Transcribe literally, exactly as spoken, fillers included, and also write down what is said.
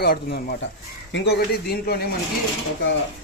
ఆడుతుంది అనమాట. ఇంకొకటి దీంట్లోనే మనకి ఒక.